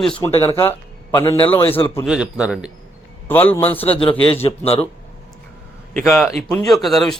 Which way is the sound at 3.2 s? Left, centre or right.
Centre.